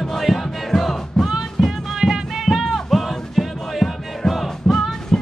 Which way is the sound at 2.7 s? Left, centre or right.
Centre.